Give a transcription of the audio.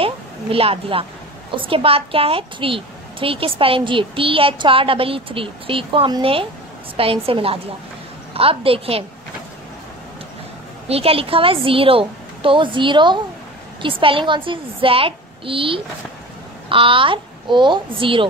मिला दिया। उसके बाद क्या है? 3, 3 की स्पेलिंग जी THREE 3, 3 को हमने स्पेलिंग से मिला दिया। अब देखें ये क्या लिखा हुआ है? 0, तो 0 की स्पेलिंग कौन सी? ZERO 0।